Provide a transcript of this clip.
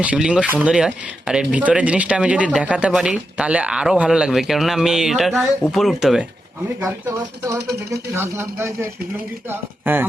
শিবলিঙ্গ সুন্দরই হয়। আর এর ভিতরে জিনিসটা আমি যদি দেখাতে পারি তাহলে আরো ভালো লাগবে, কেননা আমি এটার উপর উঠতে হবে। আমি গাড়ি চালাতে চালাতে দেখেছি রাজনাথ গায়ে যে শিবলিঙ্গিটা। হ্যাঁ।